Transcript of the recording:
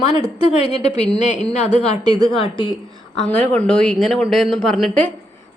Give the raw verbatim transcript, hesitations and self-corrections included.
എടുത്തു കഴിഞ്ഞിട്ട് പിന്നെ ഇന്ന അത് കാട്ടി ഇത് കാട്ടി അങ്ങനെ കൊണ്ടുപോയി ഇങ്ങനെ കൊണ്ടുപോയി എന്നും പറഞ്ഞിട്ട്.